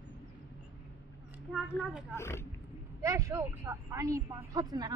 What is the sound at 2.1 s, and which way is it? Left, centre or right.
Speech, centre.